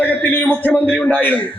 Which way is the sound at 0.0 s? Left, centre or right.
Left.